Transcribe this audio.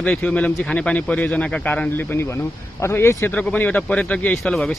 थियो मेलम्ची खानेपानी परियोजनाका कारणले पनि भनौँ अथवा यस क्षेत्रको पनि एउटा पर्यटकीय स्थल भएको।